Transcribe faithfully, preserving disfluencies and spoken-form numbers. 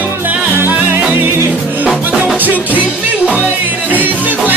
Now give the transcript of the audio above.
Life. But don't you keep me waiting.